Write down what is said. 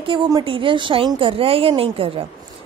कि वो material shine कर रहा है या नहीं कर रहा।